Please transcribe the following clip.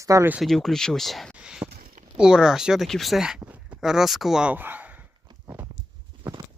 Ставлю, тоді включусь. Ура! Все-таки все розклав.